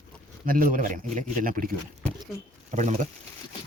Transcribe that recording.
നല്ലതുപോലെ വരയണം, എങ്കിലേ ഇതെല്ലാം പിടിക്കുകയുള്ളൂ. അപ്പോൾ നമുക്ക്.